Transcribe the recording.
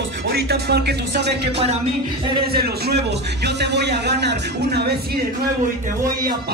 Ahorita porque tú sabes que para mí eres de los nuevos. Yo te voy a ganar una vez y de nuevo y te voy a